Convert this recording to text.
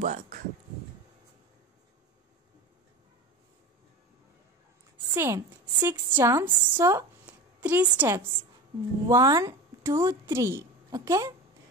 Work. Same 6 jumps, so 3 steps, 1 2 3. Okay.